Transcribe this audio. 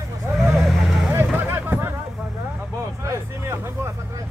Devagar, devagar, devagar. Tá bom, isso aí. Assim mesmo, vai embora, pra trás.